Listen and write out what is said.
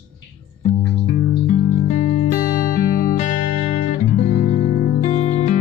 (no speech)